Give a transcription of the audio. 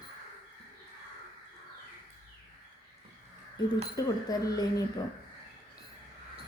ഇതിട്ട് കൊടുത്താലല്ലേ ഇനിയിപ്പോൾ.